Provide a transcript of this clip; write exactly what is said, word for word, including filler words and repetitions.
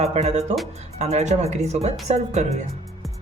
आपण आता तो तांदळाच्या भाकरीसोबत सर्व करूया.